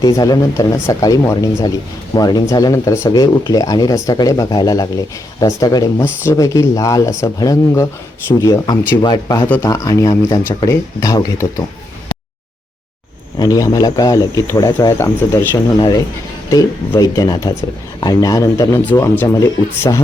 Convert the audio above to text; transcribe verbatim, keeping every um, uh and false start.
ते झाल्यानंतर ना सकाळी मॉर्निंग झाली. मॉर्निंग झाल्यानंतर सगळे उठले आणि रस्त्याकडे बघायला लागले. रस्त्याकडे मस्तपैकी लाल असं भडंग सूर्य आमची वाट पाहत होता आणि आम्ही त्यांच्याकडे धाव घेत होतो. आणि आम्हाला कळालं की थोड्याच वेळात आमचं दर्शन होणार आहे ते वैद्यनाथाचं. आणि त्यानंतर जो आमच्यामध्ये उत्साह.